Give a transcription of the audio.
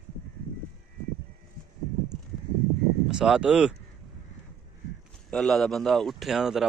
مسات، اللہ دا بندہ اٹھیا تیرا۔